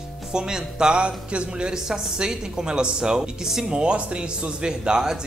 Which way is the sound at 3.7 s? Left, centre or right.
Right.